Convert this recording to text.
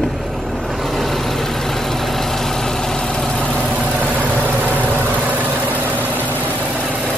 (no speech)